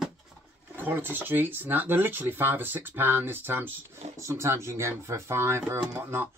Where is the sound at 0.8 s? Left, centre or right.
Right.